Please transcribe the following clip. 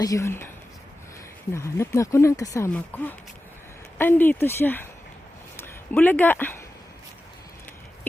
Ayun. Nahanap na ako ng kasama ko. Andito siya. Bulaga.